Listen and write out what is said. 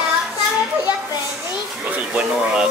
Eso es bueno.